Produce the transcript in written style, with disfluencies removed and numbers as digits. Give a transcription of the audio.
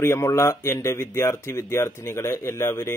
പ്രിയമുള്ള എന്റെ വിദ്യാർത്ഥി വിദ്യാർത്ഥിനികളെ എല്ലാവരെയും.